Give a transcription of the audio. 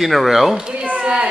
In a row. What do you say?